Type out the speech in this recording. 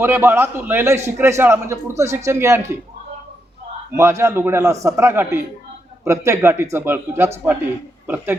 रे बाळा, तू लय लय शिकरे शाळा, म्हणजे पुढचं शिक्षण घे आणखी. माझ्या लुगड्याला 17 गाठी, प्रत्येक गाठीचं बळ तुझ्याच पाठी, प्रत्येक.